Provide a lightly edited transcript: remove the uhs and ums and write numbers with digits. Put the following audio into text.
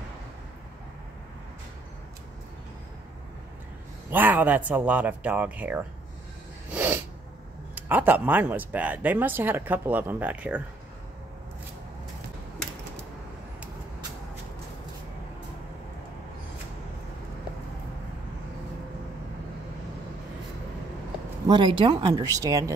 Wow, that's a lot of dog hair. I thought mine was bad. They must have had a couple of them back here. What I don't understand